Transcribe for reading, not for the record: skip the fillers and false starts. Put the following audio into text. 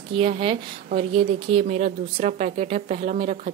किया है। और ये देखिए मेरा दूसरा पैकेट है, पहला मेरा।